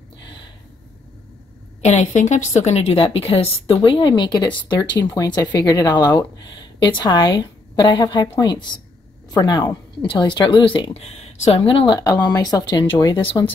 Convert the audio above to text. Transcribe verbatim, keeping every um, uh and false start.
And I think I'm still gonna do that because the way I make it, it's thirteen points. I figured it all out. It's high, but I have high points for now until I start losing. So I'm gonna let, allow myself to enjoy this one.